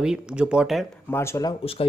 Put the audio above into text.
जो पॉट है मार्च वाला उसका।